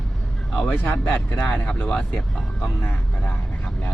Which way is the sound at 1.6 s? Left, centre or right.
Centre.